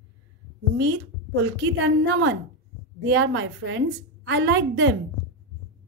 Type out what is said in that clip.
Meet Pulkit and Naman. They are my friends. I like them.